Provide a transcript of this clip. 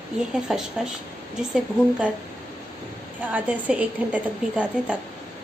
ये है खसखस, जिसे भून कर आधे से 1 घंटे तक भिगा दें। तक।